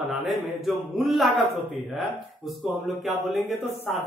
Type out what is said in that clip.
बनाने में जो मूल लागत होती है उसको हम लोग क्या बोलेंगे, तो साधन।